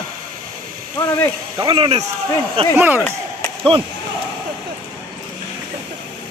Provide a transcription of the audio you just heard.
Come on, Amish. Come on, Ernest. Come on, Ernest. Come on.